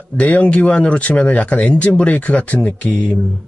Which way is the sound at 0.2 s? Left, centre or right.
Left.